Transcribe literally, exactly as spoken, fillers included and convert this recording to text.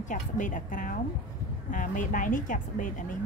ចាប់ស្បេតអាក្រោម អាមេដៃនេះចាប់ស្បេតអានេះ។